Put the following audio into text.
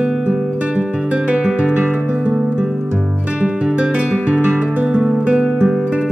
(no speech)